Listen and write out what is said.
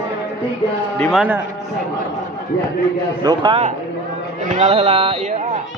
Di mana? Doka. Ninggal heula ieu.